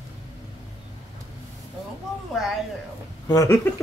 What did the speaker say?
Không có ngoài.